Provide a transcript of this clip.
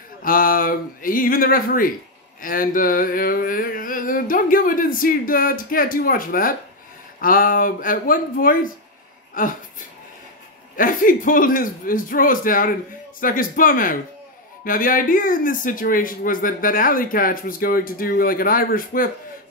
Even the referee. And Doug Gilbert didn't seem to care too much for that. At one point, Effy pulled his drawers down and stuck his bum out. Now, the idea in this situation was that Allie Katch was going to do like an Irish whip